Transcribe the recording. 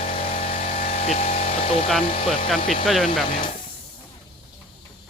ปิดประตูการเปิดการปิดก็จะเป็นแบบนี้ครับ